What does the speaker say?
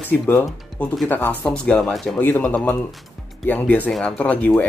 Fleksibel untuk kita custom segala macam. Lagi teman-teman yang biasanya ngantor lagi